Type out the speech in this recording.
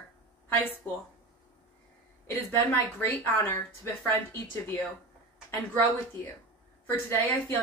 High school. It has been my great honor to befriend each of you and grow with you. For today, I feel